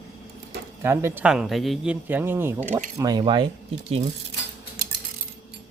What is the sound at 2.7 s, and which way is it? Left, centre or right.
Speech, right.